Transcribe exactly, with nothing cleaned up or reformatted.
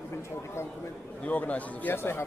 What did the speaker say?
Been told he can't come in. The organisers have said that. Yes, they have.